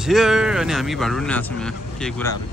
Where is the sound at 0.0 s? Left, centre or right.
Centre.